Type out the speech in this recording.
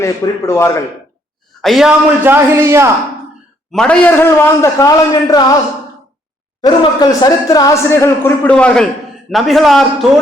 குறிப்பிடுவார்கள். ஐயாமுல் ஜாஹிலியா, மடையர்கள் வாழ்ந்த காலம் என்று பெருமக்கள் சரித்திர ஆசிரியர்கள் குறிப்பிடுவார்கள். நபிகளார்.